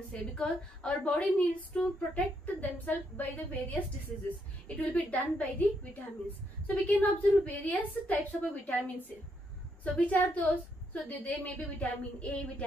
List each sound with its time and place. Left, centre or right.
0.1 s a woman's voice: centre
2.4 s a woman's voice: left